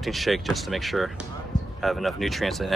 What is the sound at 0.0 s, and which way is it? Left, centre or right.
Speech, centre.